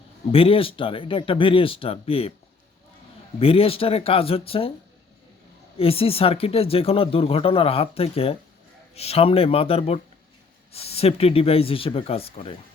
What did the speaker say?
ভেরিয়েস্টার, এটা একটা ভেরিয়েস্টার পিএফ। ভেরিয়েস্টারের কাজ হচ্ছে এসি সার্কিটে যে কোনো দুর্ঘটনার হাত থেকে সামনে motherboard safety device হিসেবে কাজ করে।